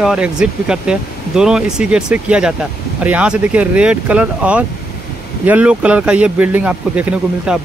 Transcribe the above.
और एग्जिट भी करते हैं, दोनों इसी गेट से किया जाता है। और यहाँ से देखिए रेड कलर और येलो कलर का ये बिल्डिंग आपको देखने को मिलता है।